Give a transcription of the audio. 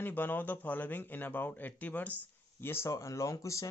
One of the following in about 80 words, ये long question.